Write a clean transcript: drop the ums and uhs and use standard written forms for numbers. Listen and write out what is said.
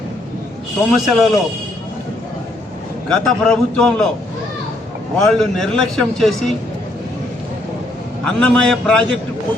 సోమశిలలో గత ప్రభుత్వంలో వాళ్ళు నిర్లక్ష్యం చేసి అన్నమయ్య ప్రాజెక్టు.